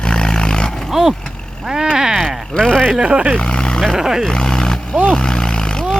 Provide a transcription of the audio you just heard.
เอาแม่เลยเลยเลย โอ้โอ้